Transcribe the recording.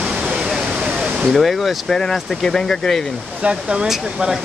Y luego esperen hasta que venga Greivin. Exactamente, para